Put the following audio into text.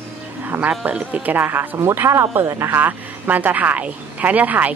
สามารถเปิดหรือปิดก็ได้ค่ะ สมมุติถ้าเราเปิดนะคะ มันจะถ่ายแทนที่จะถ่าย